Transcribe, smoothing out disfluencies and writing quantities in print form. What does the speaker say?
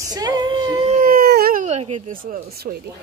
So, look at this little sweetie.